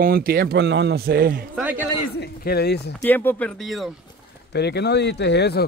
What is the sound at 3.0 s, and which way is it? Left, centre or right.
Speech, centre.